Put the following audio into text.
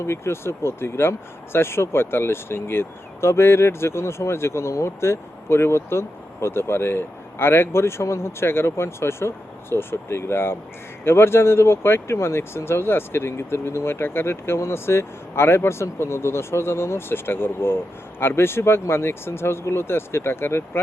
বিক্রি হচ্ছে প্রতি গ্রাম 445 রিঙ্গিত। তবে এই রেট যে কোনো সময় যে কোনো মুহূর্তে পরিবর্তন হতে পারে। আর এক ভরি সমান হচ্ছে 11.664 গ্রাম। এবার জানিয়ে দেবো কয়েকটি মানি এক্সচেঞ্জ হাউসে আজকে রিঙ্গিতের বিনিময়ে টাকা রেট কেমন আছে, 2.5% প্রণোদনা সহ জানানোর চেষ্টা করব। আর বেশিরভাগ মানি এক্সচেঞ্জ হাউসগুলোতে আজকে টাকা রেট প্রায়